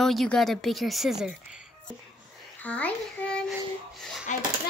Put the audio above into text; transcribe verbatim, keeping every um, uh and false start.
You got a bigger scissor. Hi, honey. I.